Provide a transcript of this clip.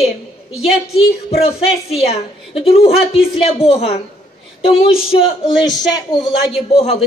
Яких професія друга після Бога, тому що лише у владі Бога.